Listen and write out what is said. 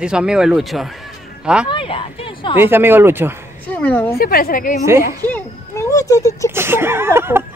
Sí, su amigo el Lucho. ¿Ah? Hola, ¿quiénes son? ¿Sí, dice amigo Lucho? Sí, mira, ve. Sí, parece la que vimos ¿Sí? allá. Sí, me gusta este chico, está muy guapo.